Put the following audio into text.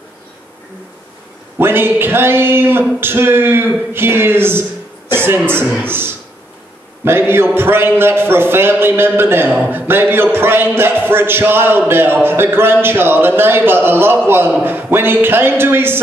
When he came to his senses. Maybe you're praying that for a family member now. Maybe you're praying that for a child now, a grandchild, a neighbor, a loved one. When he came to his